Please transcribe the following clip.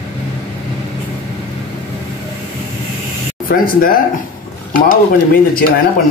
Friends, இந்த மாவு கொஞ்சம் மீந்துருச்சு. நான் என்ன பண்ணேன்,